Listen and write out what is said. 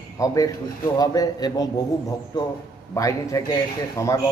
হবে, সুষ্ঠু হবে এবং বহু ভক্ত বাইরে থেকে এসে সমাগম।